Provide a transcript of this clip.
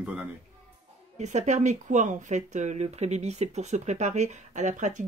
Bonne année. Et ça permet quoi en fait le pré-baby? C'est pour se préparer à la pratique.